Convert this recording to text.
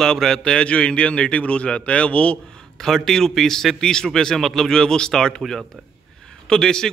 गुलाब रहता है, जो इंडियन नेटिव रोज़ रहता है, वो 30 रुपीज़ से 30 रुपये से मतलब जो है वो स्टार्ट हो जाता है। तो देसी।